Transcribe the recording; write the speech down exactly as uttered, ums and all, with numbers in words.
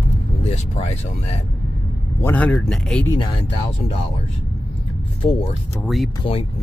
List price on that, one hundred eighty-nine thousand dollars for three point